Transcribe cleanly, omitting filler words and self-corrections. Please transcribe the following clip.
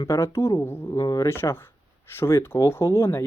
Температуру, рычаг швидко охолоне.